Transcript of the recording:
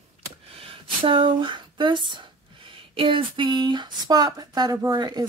So this is the swap that Aurora is